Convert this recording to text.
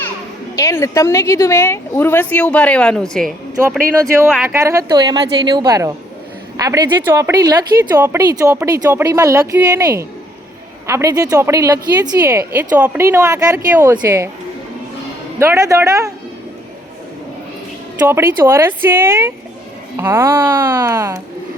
એ તમને કીધું મેં, ઉર્વશીએ ઊભા રહેવાનું છે. ચોપડીનો જેવો આકાર હતો એમાં જઈને ઊભા રહો. આપણે જે ચોપડી લખી, ચોપડીમાં લખ્યું એ નહીં, આપણે જે ચોપડી લખીએ છીએ એ ચોપડીનો આકાર કેવો છે? દોડો દોડો. ચોપડી ચોરસ છે. હા.